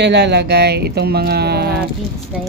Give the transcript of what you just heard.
Ilalagay itong mga Mga beads na.